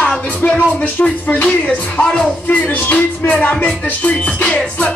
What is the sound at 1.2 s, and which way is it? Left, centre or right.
Music, left.